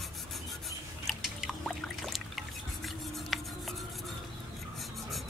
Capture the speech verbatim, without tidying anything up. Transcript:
(no speech)